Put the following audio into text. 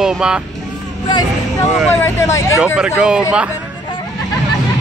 Ma. Guys, that little boy right there, like, go for the gold, ma.